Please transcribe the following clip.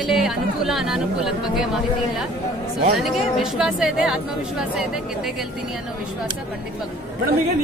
ಅನುಕೂಲ ಅನಾನುಕೂಲದ ಬಗ್ಗೆ ಮಾಹಿತಿ ಇಲ್ಲ. ಸೊ ನನಗೆ ವಿಶ್ವಾಸ ಇದೆ, ಆತ್ಮವಿಶ್ವಾಸ ಇದೆ, ಗೆದ್ದೆ ಗೆಲ್ತೀನಿ ಅನ್ನೋ ವಿಶ್ವಾಸ ಖಂಡಿತವಾಗ್ಲೂ.